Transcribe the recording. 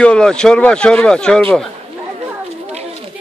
Yiyorlar çorba çorba çorba.